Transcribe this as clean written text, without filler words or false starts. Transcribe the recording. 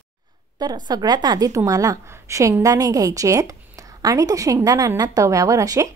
तर सगळ्यात आधी तुम्हाला शेंगदाणे घ्यायचे आहेत आणि त्या शेंगदाण्यांना तव्यावर असे.